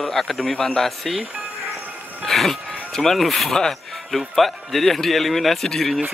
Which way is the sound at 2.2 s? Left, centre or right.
Centre.